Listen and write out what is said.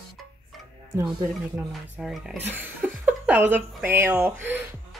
No, it didn't make no noise. Sorry, guys. That was a fail.